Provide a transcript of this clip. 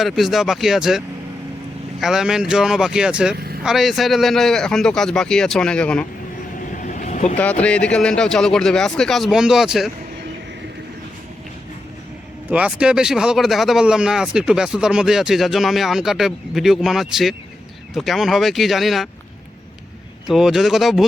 Pitch দেওয়া বাকি আছে, অ্যালাইনমেন্ট জোড়ানো বাকি আছে। আর এই সাইডের লেনটা এখন তো কাজ বাকি আছে অনেক এখনও। খুব তাড়াতাড়ি এদিকের লেনটাও চালু করে দেবে। আজকে কাজ বন্ধ আছে, তো আজকে বেশি ভালো করে দেখাতে পারলাম না, আজকে একটু ব্যস্ততার মধ্যেই আছি, যার জন্য আমি আনকাটে ভিডিও বানাচ্ছি। তো কেমন হবে কি জানি না, তো যদি কোথাও ভুল।